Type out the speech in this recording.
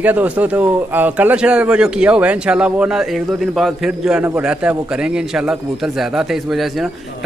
ठीक है दोस्तों, तो कलर शलर वो जो किया हुआ है इंशाल्लाह वो ना एक दो दिन बाद फिर जो है ना वो रहता है, वो करेंगे इंशाल्लाह। कबूतर ज़्यादा थे इस वजह से ना।